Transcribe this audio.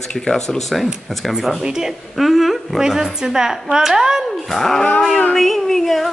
Kick-ass little scene. That's going to be fun. What we did. We just did that. Well done. Oh, you're leaving us.